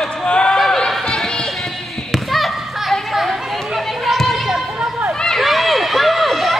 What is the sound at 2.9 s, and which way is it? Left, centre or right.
Chatter, centre.